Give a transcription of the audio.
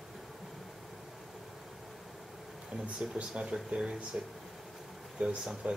And in supersymmetric theories, it goes someplace